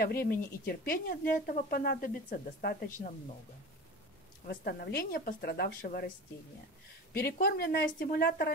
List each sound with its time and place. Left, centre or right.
0.0 s speech: left
4.5 s speech: left
7.2 s speech: left